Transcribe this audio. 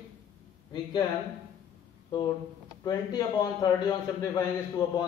We can. So 20 upon 30 on simplifying is 2 upon.